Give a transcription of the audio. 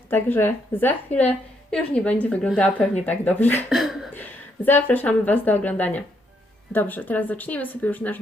Także za chwilę już nie będzie wyglądała pewnie tak dobrze. Zapraszamy Was do oglądania. Dobrze, teraz zacznijmy sobie już nasz